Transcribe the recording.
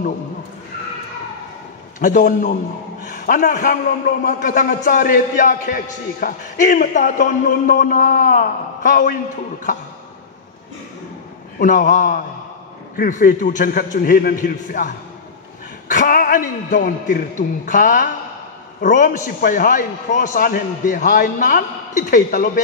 Nuom naw. A dawn nuom naw. Ana khang lawm lawma ka dang a char e tia khek si kha. Iem a ta dawn nuom naw na? Kha uain thur kha. Unauhai, hrilfietu ṭhenkhat chun hieng hin an hrilfie a. Kha an indawntir tum kha, Rom sipaihaiin cross an hemdehai nan ti thei ta lo bek.